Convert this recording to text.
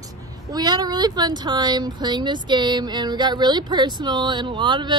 We had a really fun time playing this game, and we got really personal, and a lot of it